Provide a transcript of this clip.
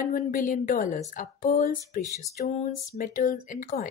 $1 billion are pearls, precious stones, metals, and coins.